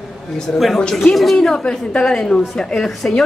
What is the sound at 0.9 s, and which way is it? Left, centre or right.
A woman's voice, centre.